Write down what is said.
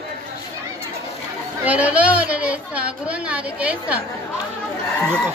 Walaloo walaleessaa gurra naa liqeessaa.